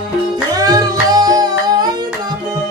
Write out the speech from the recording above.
تیٖر لٲے نم۔